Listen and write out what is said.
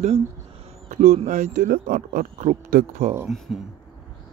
ដឹងខ្លួនឯងទៅដឹងអត់គ្រប់ទឹកផង។